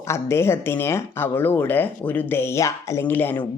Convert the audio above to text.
അദ്ദേഹത്തിന് അവളോട് ഒരു ദയ അല്ലെങ്കിൽ.